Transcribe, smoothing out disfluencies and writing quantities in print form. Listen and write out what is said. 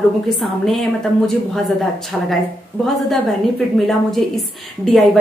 लोगों के सामने है। मतलब मुझे बहुत ज्यादा अच्छा लगा है, बहुत ज्यादा बेनिफिट मिला मुझे इस DIY।